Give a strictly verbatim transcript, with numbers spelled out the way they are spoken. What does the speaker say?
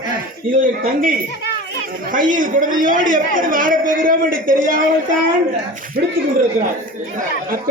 இதோ என் தங்கை கையில் குழந்தையோடு எப்படி வாழப்போகிறோம் என்று தெரியாமல் தான் விடுத்துக் கொண்டிருக்கிறார்.